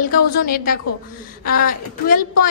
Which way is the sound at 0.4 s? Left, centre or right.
Left.